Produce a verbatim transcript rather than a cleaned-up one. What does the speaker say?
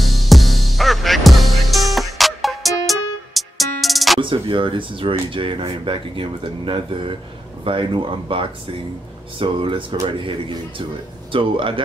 Perfect. What's up, y'all? This is Roy J, and I am back again with another vinyl unboxing. So let's go right ahead and get into it. So I got